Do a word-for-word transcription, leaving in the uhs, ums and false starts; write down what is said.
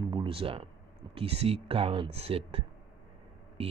Boul sa ki se karanntsèt.